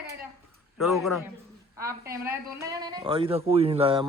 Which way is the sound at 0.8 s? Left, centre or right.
Centre.